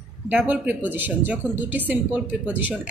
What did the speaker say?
Double preposition, যখন দুটি simple preposition.